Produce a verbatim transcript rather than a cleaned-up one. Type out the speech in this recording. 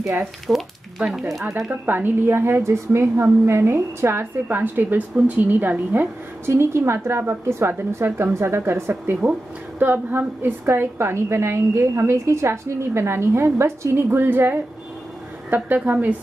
Gas को बंद करें। आधा कप पानी लिया है जिसमें हम मैंने चार से पाँच टेबलस्पून चीनी डाली है। चीनी की मात्रा आप आपके स्वाद अनुसार कम ज़्यादा कर सकते हो। तो अब हम इसका एक पानी बनाएंगे। हमें इसकी चाशनी नहीं बनानी है, बस चीनी घुल जाए तब तक हम इस।